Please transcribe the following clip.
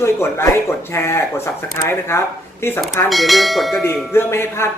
ช่วยกดไลค์ กดแชร์ กด Subscribe นะครับ ที่สำคัญอย่าลืมกดกระดิ่งเพื่อไม่ให้พลาด